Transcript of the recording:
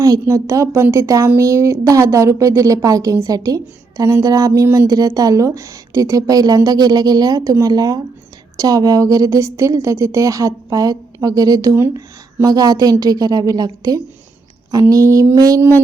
माहीत नव्हतं, पण तिथे आम्ही 10-10 रुपये दिले पार्किंगसाठी. त्यानंतर आम्ही मंदिरात आलो. तिथे पहिल्यांदा गेल्या गेल्या तुम्हाला चाव्या वगैरे दिसतील, तर तिथे हातपाय वगैरे धुवून मग आत एंट्री करावी लागते. आणि मेन.